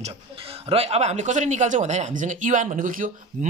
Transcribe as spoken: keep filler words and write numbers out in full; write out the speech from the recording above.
र अब हामीले कसरी निकाल्छौँ भन्दाखेरि हामीसँग ई वान भनेको के हो?